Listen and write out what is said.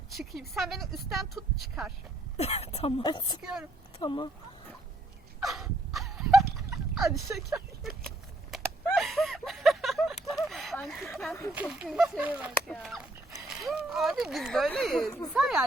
Çıkayım. Sen beni üstten tut çıkar. Tamam. Çıkıyorum. Tamam. Hadi şeker. Antik kentte çektiğim şeye bak ya. Abi biz böyleyiz. Biz her